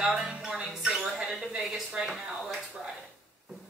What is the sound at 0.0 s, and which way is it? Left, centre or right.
Music, centre.